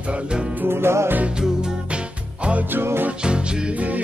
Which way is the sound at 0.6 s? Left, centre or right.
Right.